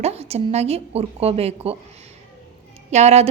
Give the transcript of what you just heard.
ಚೆನ್ನಾಗಿ ಹುರ್ಕೋಬೇಕು. ಯಾರಾದರೂ.